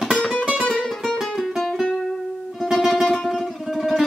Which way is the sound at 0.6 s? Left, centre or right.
Centre.